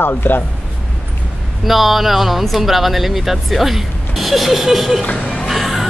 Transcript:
Altra. No, no, no, non sono brava nelle imitazioni.